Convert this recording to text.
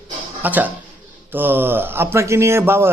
আচ্ছা, তো আপনাকে নিয়ে বাবা।